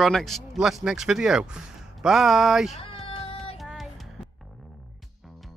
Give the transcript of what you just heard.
Our next video. Bye.